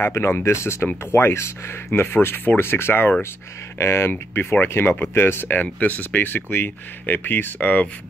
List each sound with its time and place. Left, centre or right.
0.0 s speech: left
3.7 s speech: left
4.1 s speech: left